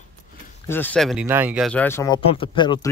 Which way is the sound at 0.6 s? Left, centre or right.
Centre.